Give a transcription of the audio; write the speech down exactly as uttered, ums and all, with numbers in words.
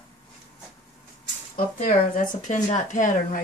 Up there, that's a pin dot pattern right.